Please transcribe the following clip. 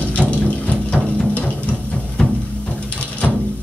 (no speech)